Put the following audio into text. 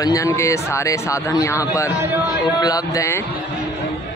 मनोरंजन के सारे साधन यहाँ पर उपलब्ध हैं।